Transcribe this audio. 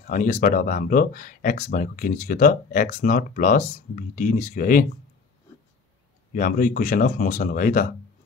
अनि यसबाट अब हाम्रो एक्स भनेको के निस्क्यो त? X not plus भिटी निस्क्यो है। यो हाम्रो equation of motion हो है त।